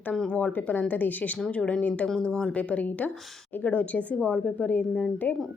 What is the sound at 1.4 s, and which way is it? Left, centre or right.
A woman's voice, left.